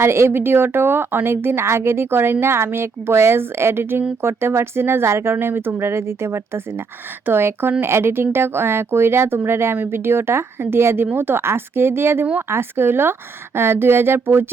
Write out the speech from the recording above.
আর এই ভিডিওটাও অনেকদিন আগেরই করাই না, আমি এক ভয়েস এডিটিং করতে পারছি না, যার কারণে আমি তোমরারে দিতে পারতাছি না। তো এখন এডিটিংটা কইরা তোমরারে আমি ভিডিওটা দিয়া দিমু। তো আজকে দিয়া দিমু। আজকে হইলো 2025।